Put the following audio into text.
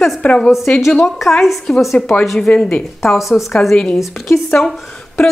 Para você de locais que você pode vender, tá? Os seus caseirinhos, porque são